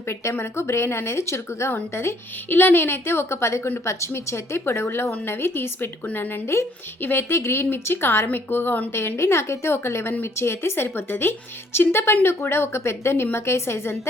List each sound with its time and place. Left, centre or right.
0.1 s a woman's voice: left
1.7 s a woman's voice: left
8.9 s a woman's voice: left